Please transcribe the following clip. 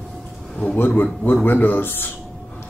Well, wood windows.